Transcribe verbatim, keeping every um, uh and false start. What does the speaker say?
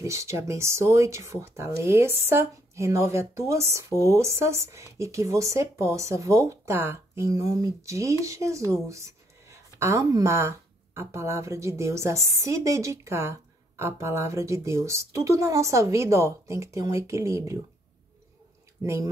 Cristo te abençoe, te fortaleça, renove as tuas forças e que você possa voltar, em nome de Jesus, a amar a palavra de Deus, a se dedicar à palavra de Deus. Tudo na nossa vida, ó, tem que ter um equilíbrio. Nem